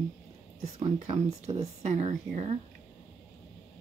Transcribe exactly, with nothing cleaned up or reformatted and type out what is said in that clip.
This one comes to the center here.